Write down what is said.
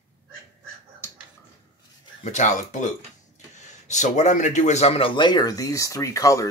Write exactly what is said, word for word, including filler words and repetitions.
metallic blue. So what I'm gonna do is I'm gonna layer these three colors.